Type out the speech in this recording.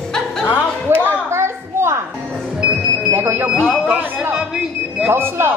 With her first one. There go your beat. Go slow. Go slow.